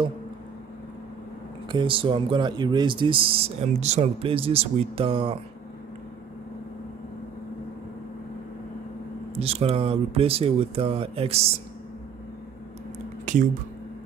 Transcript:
Okay, so I'm gonna erase this. I'm just gonna replace this with x cube.